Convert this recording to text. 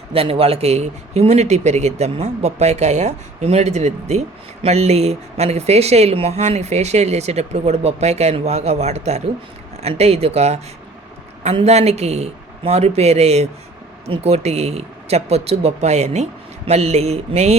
దాన్ని వాళ్ళకి immunity పెరిగిద్దమ్మా. బొప్పాయికాయ immunity పెరిగిద్ది. మళ్ళీ మనకి ఫేషియల్, మొహానికి ఫేషియల్ చేసేటప్పుడు కూడా బొప్పాయికాయను బాగా వాడతారు. అంటే ఇది ఒక అందానికి మారుపేరే ఇంకోటి చెప్పొచ్చు బొప్పాయి అని. మళ్ళీ మెయిన్.